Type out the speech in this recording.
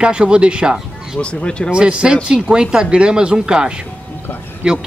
Cacho eu vou deixar? Você vai tirar o 650 gramas um cacho. Um cacho. Eu